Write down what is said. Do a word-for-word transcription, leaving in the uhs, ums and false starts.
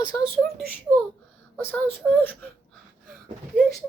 Asansör düşüyor. Asansör. Gençler.